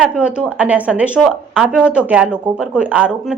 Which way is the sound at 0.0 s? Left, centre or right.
Centre.